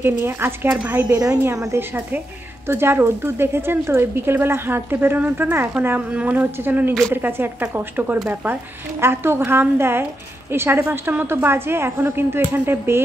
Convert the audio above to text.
নিয়ে। আজকে আর ভাই বেরোয়নি আমাদের সাথে। তো যা রোদ্দুর দেখেছেন তো, বিকেলবেলা হাঁটতে বেরোনোটা না এখন মনে হচ্ছে যেন নিজেদের কাছে একটা কষ্টকর ব্যাপার, এত ঘাম দেয়। এই 5:30টার মতো বাজে, এখনও কিন্তু এখানটায়।